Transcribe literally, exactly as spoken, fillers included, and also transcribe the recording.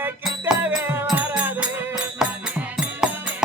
கிட்டவே வராதே.